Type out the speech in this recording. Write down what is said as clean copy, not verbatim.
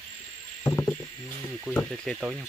Kuj yog dle dle tau ib nyuag.